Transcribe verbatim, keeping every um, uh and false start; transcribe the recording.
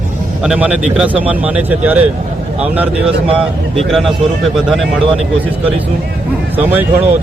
અને મને દીકરા સમાન માને છે, ત્યારે આવનાર દિવસમાં દીકરાના સ્વરૂપે બધાને મળવાની કોશિશ કરીશું. સમય ઘણો.